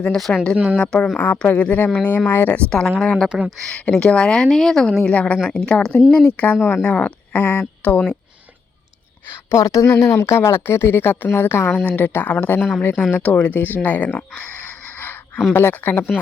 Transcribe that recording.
ഇതിന്റെ ഫ്രണ്ടിൽ നിന്നപ്പോഴും ആ പ്രകൃതി രമണീയമായ സ്ഥലങ്ങൾ കണ്ടപ്പോഴും എനിക്ക് വരാനേ തോന്നിയില്ല അവിടെ നിന്ന്. എനിക്ക് അവിടെ തന്നെ നിൽക്കാമെന്ന് തോന്നി. പുറത്തു നിന്ന് നമുക്ക് ആ വിളക്ക് തിരി കത്തുന്നത് കാണുന്നുണ്ട് കേട്ടോ. അവിടെ തന്നെ നമ്മൾ നിന്ന് തൊഴുതിയിട്ടുണ്ടായിരുന്നു. അമ്പലമൊക്കെ കണ്ടപ്പോൾ.